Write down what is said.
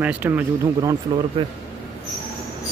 मैं इस टाइम मौजूद हूँ ग्राउंड फ्लोर पे।